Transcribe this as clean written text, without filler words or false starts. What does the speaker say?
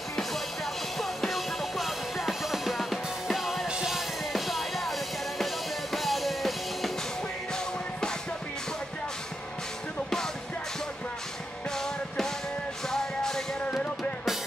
Be put down the fuck you to the world is that your ground. Know how to turn it inside out and get a little bit rowdy. We know what it's like to be put down to the world is that your ground. Know how to turn it inside out and get a little bit.